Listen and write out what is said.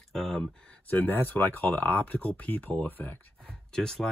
So and that's what I call the optical peephole effect. Just